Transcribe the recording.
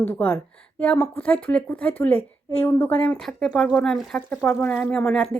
অন্ধকার। এ আমার কোথায় থুলে, কোথায় থুলে? এই অন্ধকারে আমি থাকতে পারবো না, আমি থাকতে পারবো না। আমি আমার নাতনি।